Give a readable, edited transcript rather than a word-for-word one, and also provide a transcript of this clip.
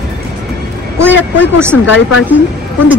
কই কই করছেন গাড়ি পার্কিং? কোন দিক?